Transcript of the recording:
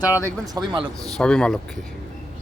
চারা দেখবেন সবই মা লক্ষ্মী। সবই মা লক্ষ্মী।